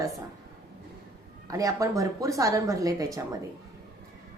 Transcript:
असा. आणि आपण भरपूर सारण भरले त्याच्यामध्ये.